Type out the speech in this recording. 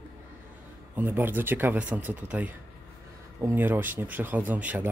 One bardzo ciekawe są, co tutaj u mnie rośnie. Przychodzą, siadają.